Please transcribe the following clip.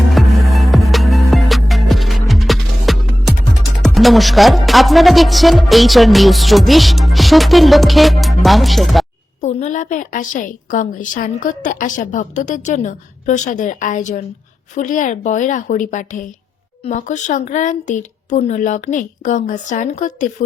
নমস্কার, আপনারা দেখছেন HR news 24, সত্যের লক্ষ্যে মানুষের পাশে। পুণ্যলাভের আশায় গঙ্গায় স্নান করতে আসা ভক্তদের জন্য প্রসাদের আয়োজন ফুলিয়ার বয়রা হরিপাঠে। মকর সংক্রান্তির পূর্ণ লগ্নে গঙ্গা স্নান করতে।